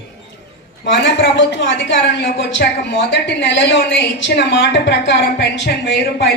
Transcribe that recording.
మన ప్రభుత్వం అధికారంలోకి వచ్చాక మొదటి నెలలోనే ఇచ్చిన మాట ప్రకారం పెన్షన్ 1000 రూపాయలు.